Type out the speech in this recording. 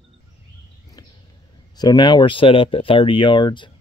So now we're set up at 30 yards.